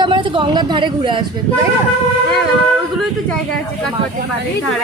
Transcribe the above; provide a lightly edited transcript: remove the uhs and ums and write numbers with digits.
আমরা তো গঙ্গার ধারে ঘুরে আসবে, তাই না? হ্যাঁ, ওইগুলোই তো জায়গা আছে কাটোয়াতে বাড়ির ধারে।